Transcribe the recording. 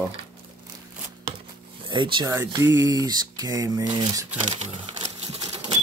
The HIDs came in some type of.